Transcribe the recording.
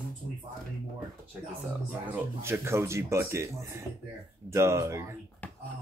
Check this out, my little Jacoje bucket. Dog.